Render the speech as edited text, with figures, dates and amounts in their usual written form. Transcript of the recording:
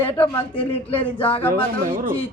ఏటో మాకు తెలియట్లేదు. జాగా మాత్రం ఇచ్చి.